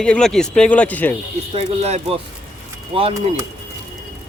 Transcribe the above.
এগুলো কি স্প্রেগুলো কিসের? স্প্রেগুলো বস 1 মিনিট।